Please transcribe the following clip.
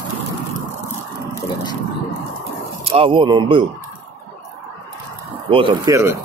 А, вон он был. Вот он, первый.